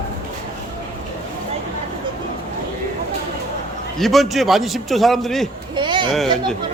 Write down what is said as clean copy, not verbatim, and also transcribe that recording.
이번 주에 많이 심죠, 사람들이? 예, 이제.